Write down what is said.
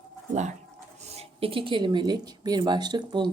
İki kelimelik bir başlık bulduk.